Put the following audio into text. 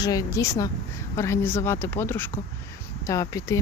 Дійсно організувати подружку та піти.